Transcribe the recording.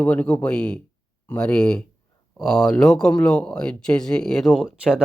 వణుకుపోయి మరి లోకంలో చేసి ఏదో చేద్దాం.